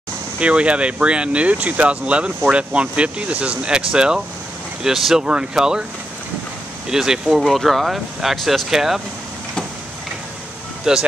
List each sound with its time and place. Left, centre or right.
0.4 s speech: right
6.9 s speech: centre
10.9 s speech: centre